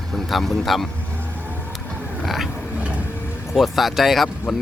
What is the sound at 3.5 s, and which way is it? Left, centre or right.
Speech, centre.